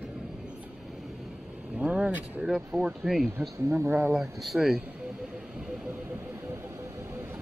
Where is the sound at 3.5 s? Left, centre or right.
Right.